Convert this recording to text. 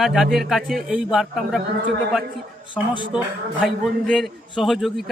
যাদের কাছে এই বার্তা আমরা পৌঁছতে পারছি, সমস্ত ভাই বোনদের সহযোগিতা।